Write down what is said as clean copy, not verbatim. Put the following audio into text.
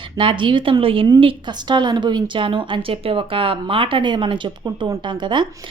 నా జీవితంలో ఎన్ని కష్టాలు అనుభవించాను అని చెప్పే ఒక మాట అనేది మనం చెప్పుకుంటూ ఉంటాం కదా.